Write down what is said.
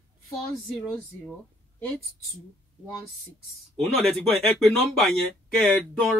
400 8216. Òun náà lẹ ti gbọ́ yẹn. Ẹ pe nọ́mbà yẹn kẹ́ ẹ dán.